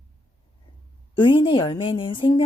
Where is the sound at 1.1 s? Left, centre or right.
Centre.